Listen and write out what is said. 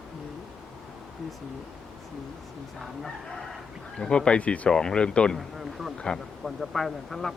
ปี 43นะ หลวงพ่อไป42เริ่มต้น เริ่มต้น ครับ ก่อนจะไปเนี่ยท่านรับ